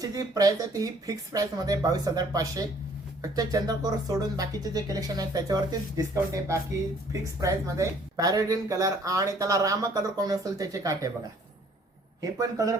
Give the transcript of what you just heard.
जी price आहे ती ही fix price मध्ये 22,500. फक्त चंद्रकोर सोडून बाकीचे जे कलेक्शन आहे त्याच्यावरतीच डिस्काउंट आहे, बाकी फिक्स प्राइस मध्ये. Parrot green colour आणि त्याला रामा कलर कोण असेल त्याचे काटे बघा. हे पण कलर.